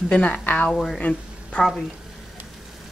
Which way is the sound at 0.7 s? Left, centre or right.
Centre.